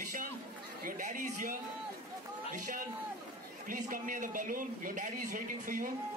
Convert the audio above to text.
Vishan, your daddy is here. Vishan, please come near the balloon. Your daddy is waiting for you.